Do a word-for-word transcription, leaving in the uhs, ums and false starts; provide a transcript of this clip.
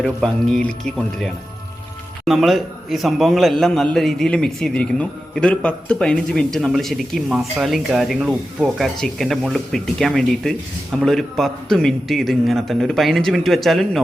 ഒരു ഭംഗിയിലേക്ക് കൊണ്ടുവരികയാണ്. നമ്മൾ ഈ സംഭവങ്ങളെല്ലാം നല്ല രീതിയിൽ മിക്സ് ചെയ്തിരിക്കുന്നു. ഇതൊരു പത്ത് പതിനഞ്ച് മിനിറ്റ് നമ്മൾ ശരിക്കും മസാലയും കാര്യങ്ങളും ഉപ്പും ഒക്കെ ആ ചിക്കന്റെ മുകളിൽ പിടിക്കാൻ വേണ്ടിയിട്ട് നമ്മളൊരു പത്ത് മിനിറ്റ് ഇതിങ്ങനെ തന്നെ ഒരു പതിനഞ്ച് മിനിറ്റ് വെച്ചാലും.